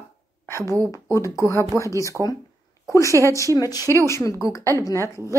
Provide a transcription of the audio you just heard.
حبوب ودقوها بوحديتكم. كلشي هادشي ما تشريوش مدقوق البنات، الله.